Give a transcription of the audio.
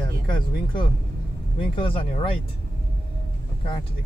Yeah, because Winkle is on your right. Car to the